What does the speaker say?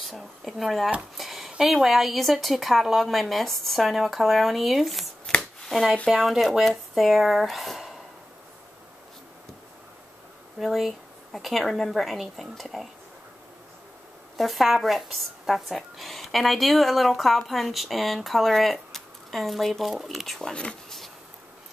So ignore that. Anyway, I use it to catalog my mists so I know what color I want to use. And I bound it with their, really, I can't remember anything today. Their Fabrips, that's it. And I do a little cloud punch and color it and label each one.